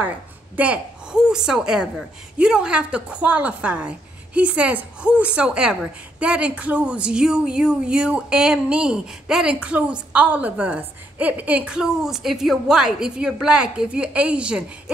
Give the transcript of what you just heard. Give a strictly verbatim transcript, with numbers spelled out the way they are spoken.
That whosoever, you don't have to qualify. He says whosoever. That includes you, you, you, and me. That includes all of us. It includes if you're white, if you're black, if you're Asian.